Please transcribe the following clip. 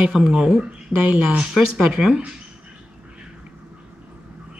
Hai phòng ngủ, đây là first bedroom.